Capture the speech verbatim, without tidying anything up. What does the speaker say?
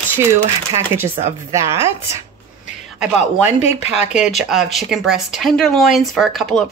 Two packages of that. I bought one big package of chicken breast tenderloins for a couple of